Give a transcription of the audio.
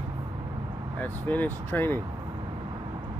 Has finished training.